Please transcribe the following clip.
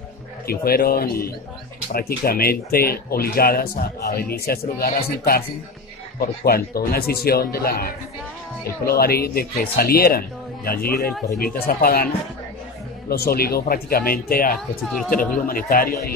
Que fueron prácticamente obligadas a venirse a este lugar a sentarse por cuanto una decisión del pueblo Barí de que salieran de allí del corregimiento de Zapadana los obligó prácticamente a constituir este refugio humanitario.